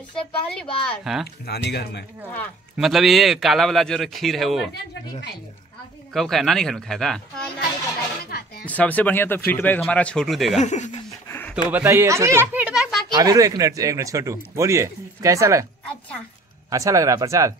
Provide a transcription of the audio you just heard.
इससे पहली बार। हाँ, नानी घर में। हाँ। मतलब ये काला वाला जो खीर है वो कब खाया? नानी घर में खाया था। हाँ, नानी घर में खाते हैं। सबसे बढ़िया तो फीडबैक हमारा छोटू देगा, तो बताइए छोटू। फीडबैक बाकी। अभी एक मिनट, एक मिनट छोटू बोलिए, कैसा लगा? अच्छा। अच्छा लग रहा है प्रसाद?